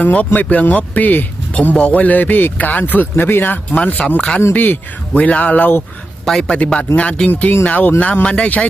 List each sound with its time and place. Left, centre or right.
0.0 s a man's voice: left
3.8 s a man's voice: left
6.3 s speech: centre
6.7 s a man's voice: left